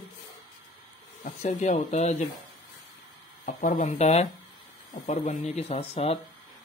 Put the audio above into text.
अक्सर क्या होता है, जब अपर बनता है, अपर बनने के साथ साथ।